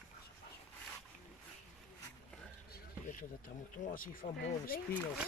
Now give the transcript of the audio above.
Je weet dat dat moet als hij van boven spiegelt.